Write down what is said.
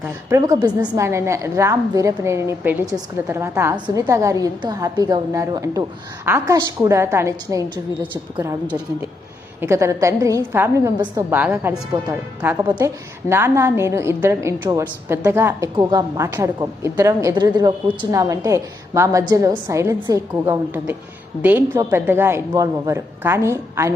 ప్రముఖ business man అయిన రామ్ వీరపనేనిని పెళ్లి చేసుకున్న తర్వాత సునీత గారు ఎంతో హ్యాపీగా ఉన్నారు అంటూ ఆకాష్ కూడా తానిచ్చిన ఇంటర్వ్యూలో చెప్పుకురావడం జరిగింది. ఇక తన తండ్రి ఫ్యామిలీ మెంబర్స్తో బాగా కలిసిపోతాడు. కాకపోతే నాన్న నేను ఇద్దరం ఇంట్రోవర్ట్స్, పెద్దగా ఎక్కువగా మాట్లాడుకోం. ఇద్దరం ఎదురెదురుగా కూర్చున్నామంటే మా మధ్యలో సైలెన్సే ఎక్కువగా ఉంటుంది. దేంట్లో పెద్దగా ఇన్వాల్వ్ అవ్వరు. కానీ ఆయన